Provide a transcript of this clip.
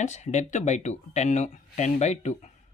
Depth by 2, 10, 10 by 2.